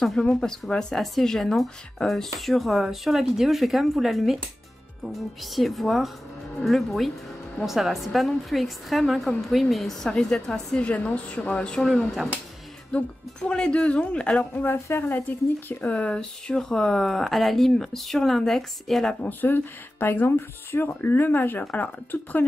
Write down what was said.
Simplement parce que voilà, c'est assez gênant sur la vidéo. Je vais quand même vous l'allumer pour que vous puissiez voir le bruit. Bon, ça va, c'est pas non plus extrême hein, comme bruit, mais ça risque d'être assez gênant sur le long terme. Donc pour les deux ongles, alors on va faire la technique à la lime sur l'index et à la ponceuse, par exemple sur le majeur. Alors toute première